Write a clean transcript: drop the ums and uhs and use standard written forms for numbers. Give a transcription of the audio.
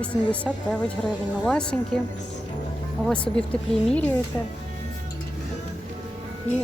89 гривень, новесенькі. Ви собі в теплі міряєте. І